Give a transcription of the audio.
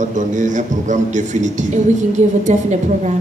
Donner un programme définitif. And we can give a definite program.